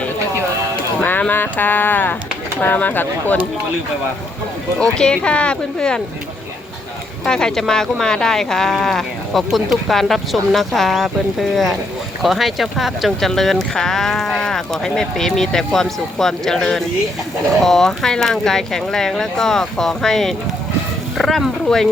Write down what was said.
มามาค่ะ มามาค่ะทุกคน โอเคค่ะเพื่อนๆ ถ้าใครจะมาก็มาได้ค่ะ ขอบคุณทุกการรับชมนะคะเพื่อนๆ ขอให้เจ้าภาพจงเจริญค่ะ ขอให้แม่เป๋มีแต่ความสุขความเจริญ ขอให้ร่างกายแข็งแรงแล้วก็ขอให้ ร่ำรวย